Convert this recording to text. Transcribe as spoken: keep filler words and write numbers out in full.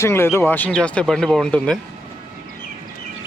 Washing లేదు, washing చేస్తే బండి బాగుంటుంది.